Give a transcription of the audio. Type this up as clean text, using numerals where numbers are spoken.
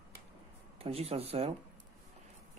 كنجي لل zéro.